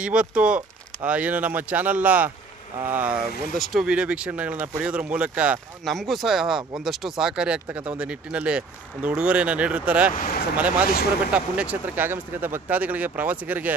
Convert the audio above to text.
ಇವತ್ತು ಏನು ನಮ್ಮ ಚಾನಲ್ನ ಒಂದಷ್ಟು ವಿಡಿಯೋ ವೀಕ್ಷಣೆಗಳನ್ನು ಪಡೆಯೋದ್ರ ಮೂಲಕ ನಮಗೂ ಸಹ ಒಂದಷ್ಟು ಸಹಕಾರಿ ಆಗ್ತಕ್ಕಂಥ ಒಂದು ನಿಟ್ಟಿನಲ್ಲಿ ಒಂದು ಉಡುಗೊರೆಯನ್ನು ನೀಡಿರ್ತಾರೆ. ಸೊ ಮಲೆ ಮಹದೇಶ್ವರ ಬೆಟ್ಟ ಪುಣ್ಯಕ್ಷೇತ್ರಕ್ಕೆ ಆಗಮಿಸ್ತಕ್ಕಂಥ ಭಕ್ತಾದಿಗಳಿಗೆ, ಪ್ರವಾಸಿಗರಿಗೆ.